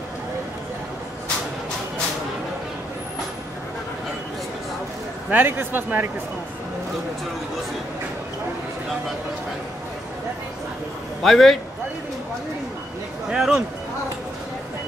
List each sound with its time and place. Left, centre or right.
5.3 s a man's voice: right
11.2 s a man's voice: centre
13.3 s speech: centre